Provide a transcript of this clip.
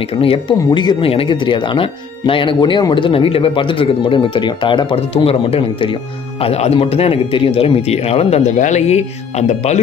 எப்போ முடிக்கிறேன்னு எனக்கே தெரியாது. ஆனால் நான் எனக்கு ஒன்றே மட்டும் நான் வீட்டில் போய் படுத்துட்டு இருக்கிறது மட்டும் எனக்கு தெரியும். டயர்டாக படுத்து தூங்குற மட்டும் எனக்கு தெரியும். அது மட்டும் தான் எனக்கு தெரியும். தவிர மீதி நடந்த அந்த வேலையே அந்த பளு.